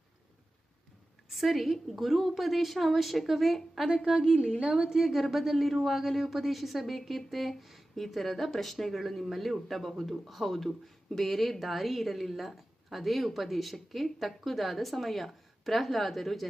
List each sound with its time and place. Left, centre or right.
1.3 s speech: centre
3.8 s a woman's voice: centre